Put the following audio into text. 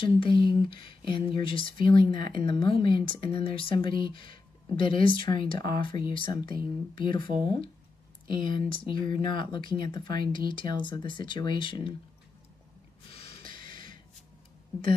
Thing, and you're just feeling that in the moment. And then there's somebody that is trying to offer you something beautiful, and you're not looking at the fine details of the situation.